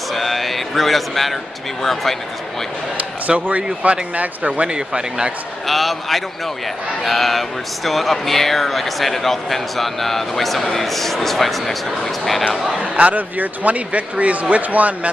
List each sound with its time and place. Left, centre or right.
0.1 s speech: centre
3.0 s a sound: right
3.8 s a man's voice: right
4.6 s speech: right
5.7 s speech: centre
12.9 s a man's voice: right